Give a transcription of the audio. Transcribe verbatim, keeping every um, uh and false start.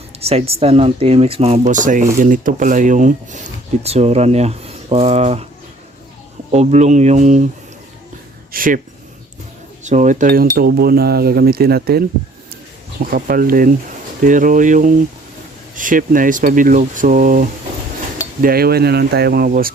Side stand ng T M X mga boss ay ganito pala yung itsura niya. Pa oblong yung shape. So ito yung tubo na gagamitin natin. Makapal din. Pero yung shape na is pabilog. So D I Y na lang tayo mga boss.